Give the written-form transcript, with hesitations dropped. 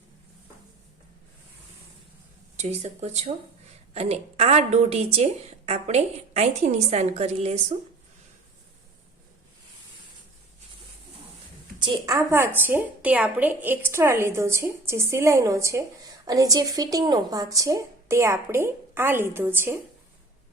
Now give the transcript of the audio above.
જોઈ શકો છો. અને આ 1.5 ઇંચે આપણે અહીંથી નિશાન કરી લેશું. જે આ ભાગ છે તે આપણે એક્સ્ટ્રા લીધો છે, જે સિલાઈનો છે, અને જે ફિટિંગનો ભાગ છે તે આપણે આ લીધો છે.